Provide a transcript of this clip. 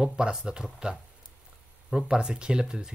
Ro'parasida turibdi. Ro'parasiga kelibdi desak.